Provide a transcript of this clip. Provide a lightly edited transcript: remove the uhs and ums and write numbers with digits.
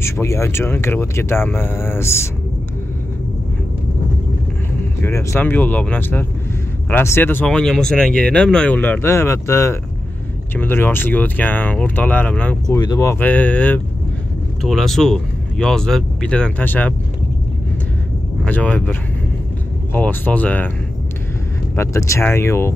Tushib qolgani uchun kirib o'tib ketamiz. Ko'ryapsizlarmi yo'lni, obunachilar? Rossiyada sog'ingan bo'lsalar keyin bunday yo'llarda albatta kimnidir yoshligi o'tgan, o'rtoqlari bilan qo'yni boqib, to'la suv, yozda bittadan tashlab, ajoyib bir havosi toza, albatta chang yo'q.